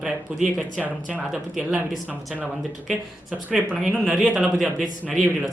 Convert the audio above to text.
புதிய கட்சி ஆரம்பிச்சாங்க. அதை பற்றி எல்லா வீடியோஸ் நம்ம சேனலில் வந்துட்டு இருக்கு. சப்ஸ்கிரைப் பண்ணுங்க. இன்னும் நிறைய தளபதி அப்டேட்ஸ் நிறைய வீடியோவில்.